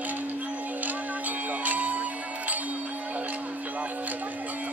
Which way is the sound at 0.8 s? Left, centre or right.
Right.